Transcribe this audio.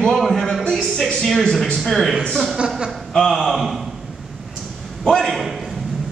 Blow and have at least 6 years of experience. Well, anyway.